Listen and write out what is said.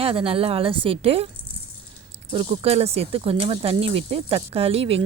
அதை நல்லா அலசிட்டு ஒரு குக்கரில் சேர்த்து கொஞ்சமாக தண்ணி விட்டு தக்காளி,